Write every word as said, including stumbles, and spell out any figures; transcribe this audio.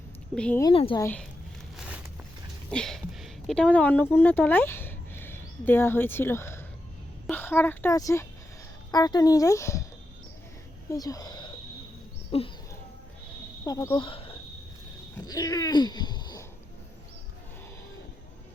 ভেঙে না যায়। এটা আমাদের অন্নপূর্ণা তলায় দেওয়া হয়েছিল। আর একটা আছে, আর একটা নিয়ে যাই। এই যে বাবা গো।